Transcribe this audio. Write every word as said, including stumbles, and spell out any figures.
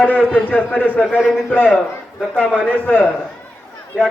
त्यांचे असणारे सहकारी मित्र दत्ता माने सर. या.